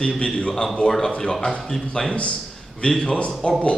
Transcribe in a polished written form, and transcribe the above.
Video on board of your FPV planes, vehicles, or boats.